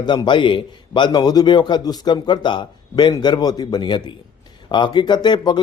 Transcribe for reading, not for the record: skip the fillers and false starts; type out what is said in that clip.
ભાઈએ બાદમાં વધુ બે વખત દુષ્કર્મ કરતા બેન ગર્ભવતી બની હતી. આ હકીકતે પગલે.